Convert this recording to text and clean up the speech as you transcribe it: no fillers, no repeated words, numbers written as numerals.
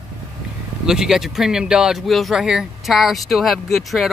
Look, you got your premium Dodge wheels right here. Tires still have good tread.